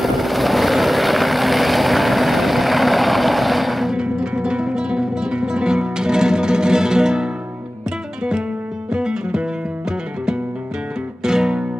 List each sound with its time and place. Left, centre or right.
0.0 s vehicle: centre
3.9 s music: right
8.9 s music: centre